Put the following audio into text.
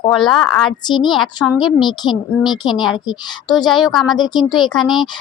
কলা আর চিনি একসঙ্গে মেখে মেখে নেয় আর কি। তো যাই হোক, আমাদের কিন্তু এখানে।